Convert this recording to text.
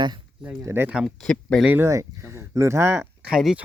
จะได้ทำคลิปไปเรื่อย ครับผม ๆ หรือถ้าใครที่